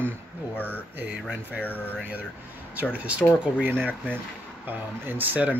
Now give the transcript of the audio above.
or a Ren Fair or any other sort of historical reenactment. Instead, I'm